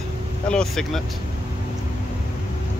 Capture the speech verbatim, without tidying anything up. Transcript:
Hello, Cygnet.